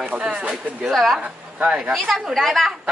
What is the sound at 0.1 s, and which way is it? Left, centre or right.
Speech, centre.